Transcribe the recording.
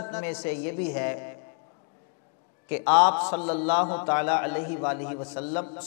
में से ये भी है कि आप सल्लल्लाहु ताला अलैहि वसल्लम।